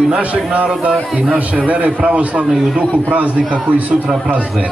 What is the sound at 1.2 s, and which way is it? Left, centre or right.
A man's voice, right.